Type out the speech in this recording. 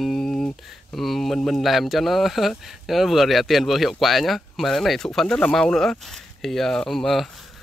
Mình làm cho nó vừa rẻ tiền vừa hiệu quả nhá. Mà cái này thụ phấn rất là mau nữa. Thì mà.